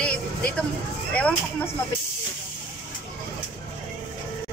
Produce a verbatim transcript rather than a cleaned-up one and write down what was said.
Dito, ewan ko kung mas mabilis dito.